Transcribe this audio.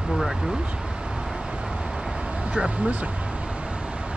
No raccoons. The trap's missing.